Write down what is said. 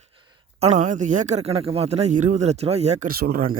ஆனால் இது ஏக்கர் கணக்கு மாற்றினா 20 லட்ச ரூபா ஏக்கர் சொல்கிறாங்க.